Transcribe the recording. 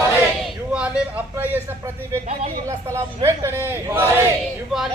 ఇవ్వాలి. అప్లై చేసిన ప్రతి వ్యక్తికి ఇళ్ల స్థలం వెంటనే ఇవ్వాలి.